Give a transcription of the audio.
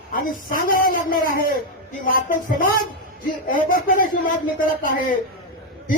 आणि सांगावं लागणार आहे की मातंग समाज जी अबकडाची मागणी करत आहे.